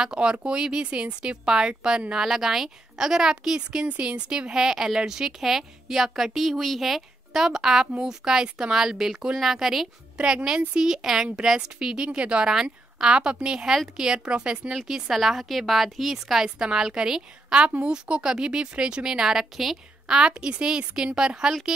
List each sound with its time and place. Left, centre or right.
0.0 s a woman's voice: centre
17.6 s a woman's voice: right